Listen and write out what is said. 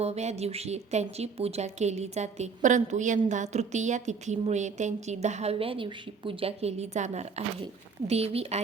9व्या दिवशी त्यांची पूजा केली जाते, परंतु यंदा तृतीया तिथीमुळे त्यांची 10व्या दिवशी पूजा केली जाणार आहे. देवी.